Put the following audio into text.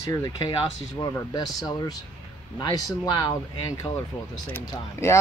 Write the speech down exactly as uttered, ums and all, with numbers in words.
Here, the Chaos is one of our best sellers. Nice and loud and colorful at the same time. Yeah.